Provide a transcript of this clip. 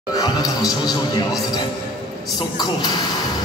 あなたの症状に合わせて速攻。